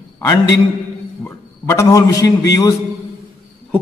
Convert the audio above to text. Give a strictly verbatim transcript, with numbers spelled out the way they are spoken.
And in buttonhole machine we use hook.